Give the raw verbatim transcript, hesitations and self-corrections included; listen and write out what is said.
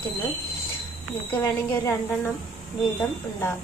നിങ്ങൾക്ക് വേണമെങ്കിൽ ഒരു രണ്ടെണ്ണം വീതം ഉണ്ടാക്കാം.